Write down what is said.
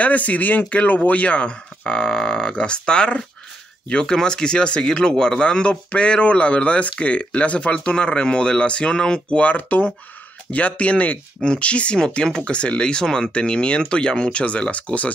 Ya decidí en qué lo voy a gastar. Yo que más quisiera seguirlo guardando, pero la verdad es que le hace falta una remodelación a un cuarto. Ya tiene muchísimo tiempo que se le hizo mantenimiento, ya muchas de las cosas.